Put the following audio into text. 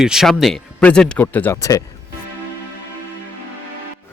সামনে প্রেজেন্ট করতে যাচ্ছে।